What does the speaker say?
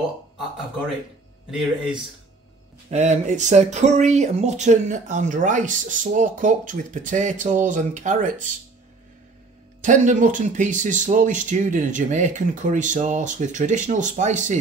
But I've got it, and here it is. It's a curry, mutton and rice, slow cooked with potatoes and carrots. Tender mutton pieces slowly stewed in a Jamaican curry sauce with traditional spices.